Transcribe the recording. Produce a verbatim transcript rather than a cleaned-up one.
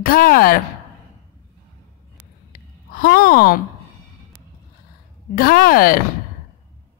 Ghar. Home. Ghar.